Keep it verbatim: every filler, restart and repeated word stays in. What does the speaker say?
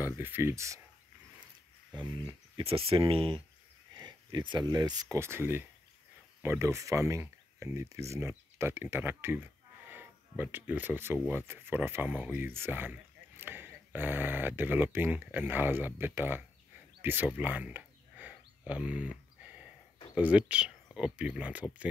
Are the feeds. Um, it's a semi, it's a less costly mode of farming, and it is not that interactive, but it's also worth for a farmer who is um, uh, developing and has a better piece of land. Um, that's it. Hope you've learned something.